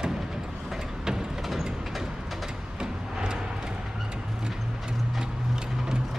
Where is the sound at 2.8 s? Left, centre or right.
Centre.